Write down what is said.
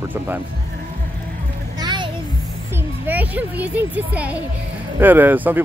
Sometimes. That seems very confusing to say. It is. Some people.